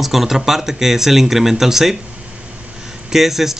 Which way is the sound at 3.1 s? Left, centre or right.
Centre.